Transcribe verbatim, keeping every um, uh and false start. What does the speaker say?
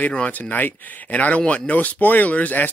Later on tonight, and I don't want no spoilers as